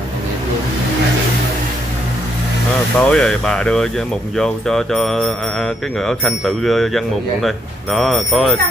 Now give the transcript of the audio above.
Tối rồi bà đưa mùng vô cho cái người áo xanh tự văng mùng luôn đây. Đó có.